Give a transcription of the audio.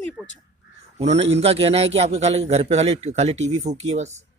नहीं पूछा। उन्होंने, इनका कहना है कि आपके खाली घर पे खाली खाली टीवी फूकी है बस।